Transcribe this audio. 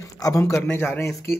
अब हम करने जा रहे हैं इसकी।